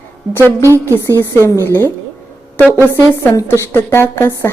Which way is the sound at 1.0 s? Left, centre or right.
Left.